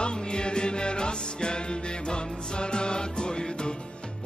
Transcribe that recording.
Tam yerine rast geldi, manzara koydu.